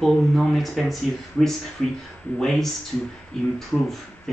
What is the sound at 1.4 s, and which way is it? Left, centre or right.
Speech, left.